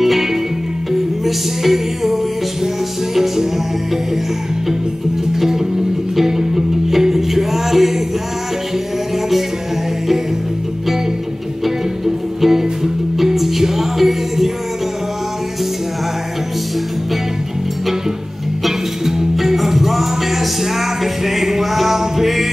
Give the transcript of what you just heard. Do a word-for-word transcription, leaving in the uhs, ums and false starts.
Missing you each passing day, regretting that I couldn't stay. To come with you in the hardest times. I promise everything will be.